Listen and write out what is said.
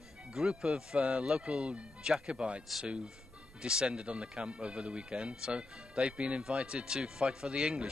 Group of local Jacobites who've descended on the camp over the weekend, so they've been invited to fight for the English.